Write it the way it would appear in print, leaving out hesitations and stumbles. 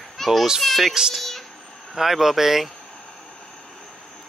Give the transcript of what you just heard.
Hose fixed. Hi, Bobby.